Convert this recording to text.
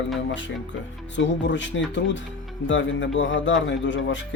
Машинкою. Сугубо ручний труд, да, він неблагодарний, дуже важкий.